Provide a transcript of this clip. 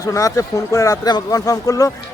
শোনা আছে, ফোন করে রাত্রে আমাকে কনফার্ম করলো।